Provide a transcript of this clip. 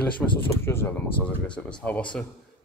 Yerləşməsi çox gözəldir Masazır qəsəbəsi. Havası.